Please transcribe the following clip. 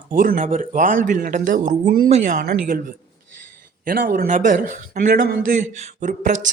ஒரு நபர் வாழ்வில் நடந்த ஒரு உண்மையான நிகழ்வு. ஏன்னா ஒரு நபர் நம்மளிடம் வந்து ஒரு பிரச்சனை.